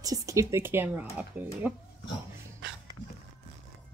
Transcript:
Just keep the camera off of you.